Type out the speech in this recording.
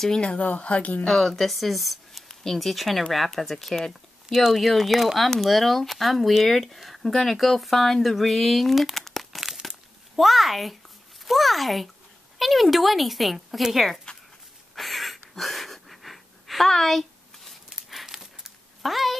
Doing a little hugging. Oh, this is Yingzi trying to rap as a kid. Yo, yo, yo, I'm little. I'm weird. I'm gonna go find the ring. Why? Why? I didn't even do anything. Okay, here. Bye. Bye.